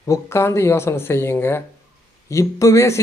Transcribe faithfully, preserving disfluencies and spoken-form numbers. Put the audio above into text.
உட்கார்ந்து யோசனை செய்யுங்க. இப்போவே.